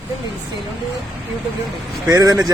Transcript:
ഇൻസ്റ്റയിലുണ്ട്, യൂട്യൂബിലുണ്ട്. പേര് തന്നെ.